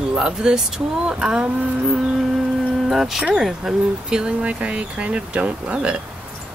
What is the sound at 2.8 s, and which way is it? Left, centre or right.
Speech, centre.